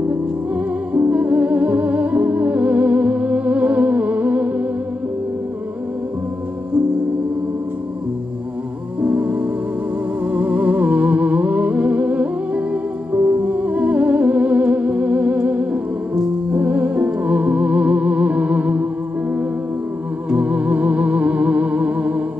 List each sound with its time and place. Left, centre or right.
0.1 s music: right
9.0 s music: right